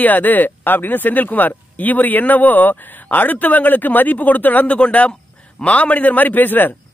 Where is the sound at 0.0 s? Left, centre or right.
Left.